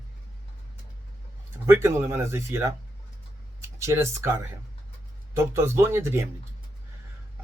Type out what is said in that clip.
Викинули мене з ефіра через скарги. Тобто зло не дремлет.